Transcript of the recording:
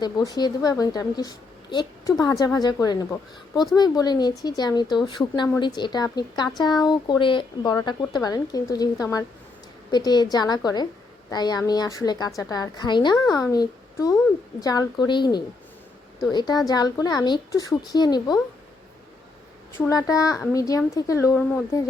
বসিয়ে দেবো এবং এটা আমি কি একটু ভাজা ভাজা করে নেব। প্রথমেই বলে নিয়েছি যে আমি তো শুকনা মরিচ, এটা আপনি কাঁচাও করে বড়াটা করতে পারেন, কিন্তু যেহেতু আমার পেটে জ্বালা করে তাই আমি আসলে কাঁচাটা আর খাই না, আমি একটু জাল করেই নিই। তো এটা জাল করে আমি একটু শুকিয়ে নিব। চুলাটা মিডিয়াম থেকে লোর মধ্যে।